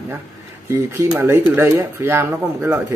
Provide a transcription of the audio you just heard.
Nhá. Thì khi mà lấy từ đây ấy, preamp nó có một cái lợi thế.